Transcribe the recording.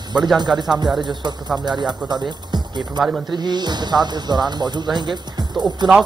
बड़ी जानकारी सामने आ रही है जो इस वक्त सामने आ रही है। आपको बता दें कि प्रभारी मंत्री भी उनके साथ इस दौरान मौजूद रहेंगे। तो उपचुनाव।